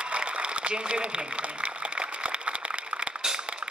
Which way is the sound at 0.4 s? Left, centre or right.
Right.